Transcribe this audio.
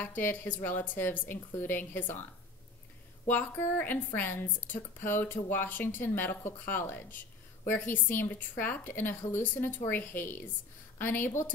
His relatives, including his aunt. Walker and friends took Poe to Washington Medical College, where he seemed trapped in a hallucinatory haze, unable to